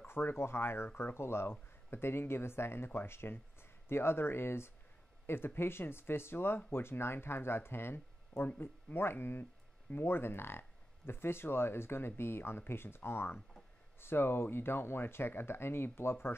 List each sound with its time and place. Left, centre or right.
0.0 s speech: left